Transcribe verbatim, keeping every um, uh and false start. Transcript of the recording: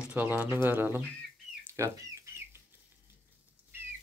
Yumurtalarını verelim. Gel.